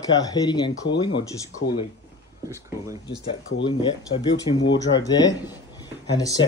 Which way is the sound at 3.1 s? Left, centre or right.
Left.